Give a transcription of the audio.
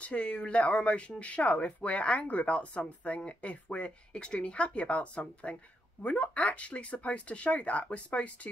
to let our emotions show. If we're angry about something, if we're extremely happy about something, we're not actually supposed to show that. We're supposed to